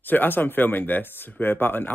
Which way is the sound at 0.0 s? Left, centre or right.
Left.